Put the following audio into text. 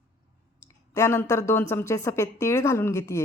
त्यानंतर 2 चमचे सफेद तीळ घालून घेते.